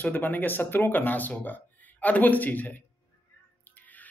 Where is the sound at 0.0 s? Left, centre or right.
Left.